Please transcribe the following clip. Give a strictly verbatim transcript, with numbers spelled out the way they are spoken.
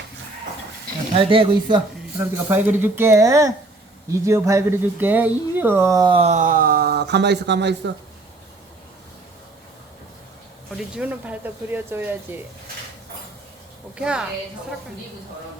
발 대고 있어. 할아버지가 발 그려줄게. 이지호 발 그려줄게. 이지호. 가만히 있어, 가만히 있어. 우리 주는 발도 그려줘야지. 오케이. 저거 그리고 저런.